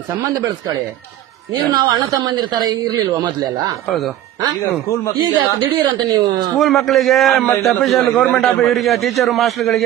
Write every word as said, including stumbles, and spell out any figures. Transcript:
ಸಂಬಂಧ ಬೆಳೆಸ್ಕೊಳ್ಳಿ. ನೀವು ನಾವು ಅಣ್ಣ ತಮ್ಮಂದಿರ ತರ ಇರ್ಲಿಲ್ವಾ ಮೊದ್ಲೆಲ್ಲ? ಹೌದು. ಹಾ? ಈಗ ದಿಢೀರ್ ಅಂತ ನೀವು ಸ್ಕೂಲ್ ಮಕ್ಕಳಿಗೆ ಮತ್ತೆ official government office ಇವರಿಗೆ ಟೀಚರ್ ಮಾಸ್ಟರ್ಗಳಿಗೆ.